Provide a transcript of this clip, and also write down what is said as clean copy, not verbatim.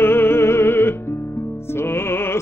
Сэ.